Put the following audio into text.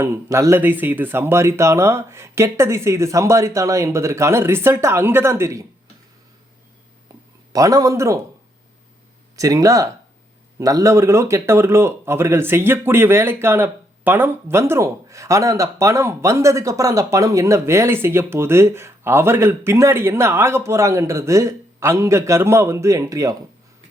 நல்லதை செய்து சம்பாதித்தானா கெட்டதை செய்து சம்பாதித்தானா என்பதற்கான ரிசல்ட் அங்கே தான் தெரியும். பணம் வந்துடும், சரிங்களா? நல்லவர்களோ கெட்டவர்களோ அவர்கள் செய்யக்கூடிய வேலைக்கான பணம் வந்துடும். ஆனால் அந்த பணம் வந்ததுக்கப்புறம் அந்த பணம் என்ன வேலை செய்ய போகுது, அவர்கள் பின்னாடி என்ன ஆக போகிறாங்கன்றது அங்கே கர்மா வந்து என்ட்ரி ஆகும்.